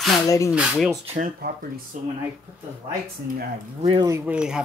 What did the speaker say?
It's not letting the wheels turn properly, so when I put the lights in there, I really, really have